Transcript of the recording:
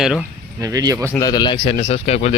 ને વીડિયો પસંદ આવે તો લાઈક, શેર અને સબસ્ક્રાઈબ કરી.